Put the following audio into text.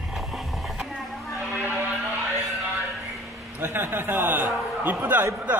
이쁘다, 이쁘다.